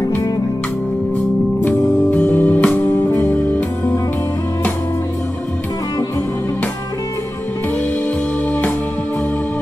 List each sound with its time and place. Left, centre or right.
2.2 s music: left
2.8 s music: left
3.3 s music: left